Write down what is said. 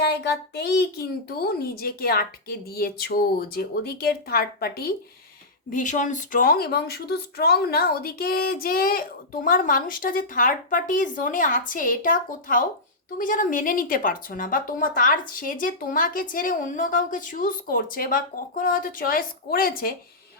জায়গাতেই কিন্তু নিজেকে আটকে দিয়েছো যে ওদিকের থার্ড পার্টি ভীষণ স্ট্রং, এবং শুধু স্ট্রং না, ওদিকে যে তোমার মানুষটা যে থার্ড পার্টি জোনে আছে এটা কোথাও তুমি যেন মেনে নিতে পারছো না, বা সে যে তোমাকে ছেড়ে অন্য কাউকে চুজ করছে বা কখনো হয়তো চয়েস করেছে।